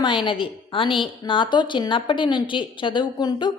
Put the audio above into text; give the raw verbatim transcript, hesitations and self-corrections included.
మైనది అని నాతో చిన్నప్పటి నుంచి చదువుకుంటూ.